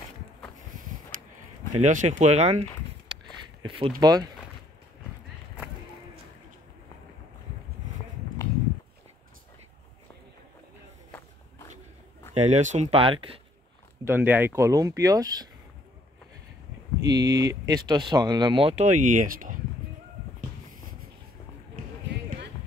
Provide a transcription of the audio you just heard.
Ellos se juegan el fútbol. Y allá es un parque donde hay columpios. Y estos son la moto y esto.